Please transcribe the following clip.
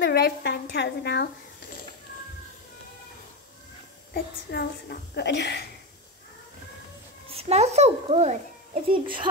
The red Fantas now. That smells not good. Smells so good. If you try.